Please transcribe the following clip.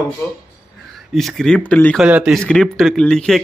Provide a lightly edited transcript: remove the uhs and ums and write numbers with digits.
हमको। स्क्रिप्ट लिखल जाला तो स्क्रिप्ट लिखे।